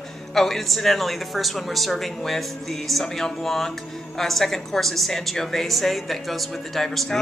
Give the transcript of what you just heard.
Oh, incidentally, the first one we're serving with the Sauvignon Blanc. Second course is Sangiovese that goes with the Diver's.